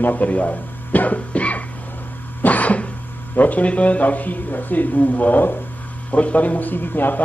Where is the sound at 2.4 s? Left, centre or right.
Left.